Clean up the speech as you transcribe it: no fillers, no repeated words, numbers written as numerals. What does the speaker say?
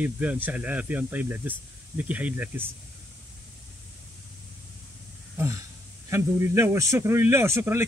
نشعل العافية، نطيب العدس اللي كيحيد العكس. الحمد لله والشكر لله وشكرا لك.